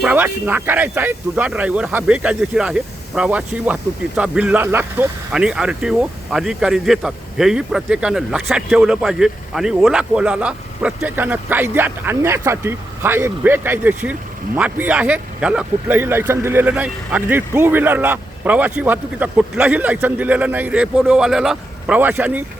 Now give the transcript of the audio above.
प्रवास नाकारायचा आहे. तुझा ड्रायव्हर हा बेकायदेशीर आहे. प्रवासी वाहतुकीचा बिल्ला लागतो आणि RTO अधिकारी देतात, हेही प्रत्येकानं लक्षात ठेवलं पाहिजे. आणि ओला कोलाला प्रत्येकानं कायद्यात आणण्यासाठी हा एक बेकायदेशीर माफी आहे. याला कुठलंही लायसन दिलेलं नाही. अगदी टू व्हीलरला प्रवासी वाहतुकीचा कुठलंही लायसन दिलेलं नाही. रेपोडोवाल्याला प्रवाशांनी.